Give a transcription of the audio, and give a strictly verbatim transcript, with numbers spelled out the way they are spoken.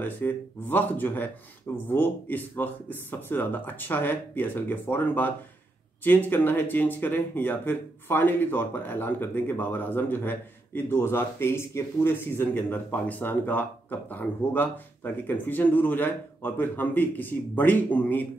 से वक्त जो है वो इस वक्त सबसे ज़्यादा अच्छा है। P S L के फ़ौरन बाद चेंज करना है चेंज करें, या फिर फाइनली तौर पर ऐलान कर दें कि बाबर आज़म जो है ये दो हज़ार तेईस के पूरे सीज़न के अंदर पाकिस्तान का कप्तान होगा, ताकि कन्फ्यूजन दूर हो जाए और फिर हम भी किसी बड़ी उम्मीद।